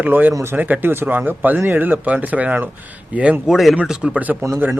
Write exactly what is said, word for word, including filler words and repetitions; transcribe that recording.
Lower முடிச்சோடனே கட்டி வச்சிருவாங்க. பதினேழுல பதினெட்டு கல்யாணம் ஆகிடும். என் கூட எலிமெண்ட்ரி ஸ்கூல் படித்த பொண்ணுங்க ரெண்டு.